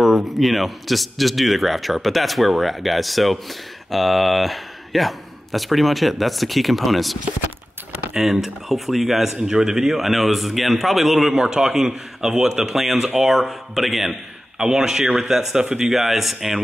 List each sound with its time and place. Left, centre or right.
0.0 s speech: centre
8.2 s a man's voice: centre